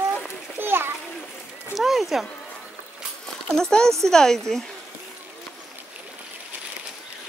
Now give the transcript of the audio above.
Да, идем. Анастасия, сюда иди.